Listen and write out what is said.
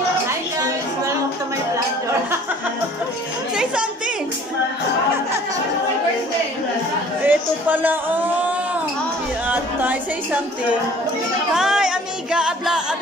Hi guys, welcome to my vlog. Say something. Ito pala, oh. Atay, say something. Hi, amiga. Habla,